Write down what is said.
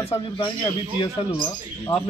साहब ये बताएं कि अभी PSL हुआ, आपने।